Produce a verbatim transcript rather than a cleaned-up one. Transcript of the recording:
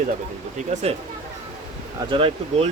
যাবে কিন্তু, ঠিক আছে? আর যারা একটু গোল।